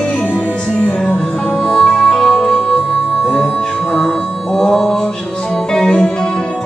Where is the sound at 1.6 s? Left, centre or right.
Centre.